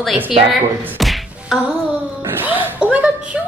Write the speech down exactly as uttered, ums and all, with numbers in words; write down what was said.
If you're... Oh. Oh my god, cute!